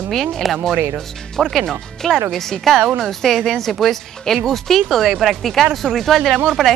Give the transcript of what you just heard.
También el amor eros. ¿Por qué no? Claro que sí. Cada uno de ustedes dense pues el gustito de practicar su ritual del amor para